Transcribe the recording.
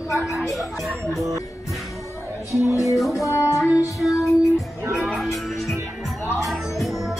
Chiều qua sông.